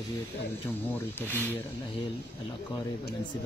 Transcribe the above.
أو الجمهور الكبير، الأهل، الأقارب، الأنسباء.